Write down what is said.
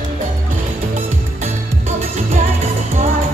Al wat je krijgt is de hart.